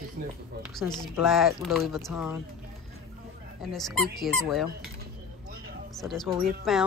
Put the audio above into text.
Since it's black, Louis Vuitton. And it's squeaky as well. So that's what we found.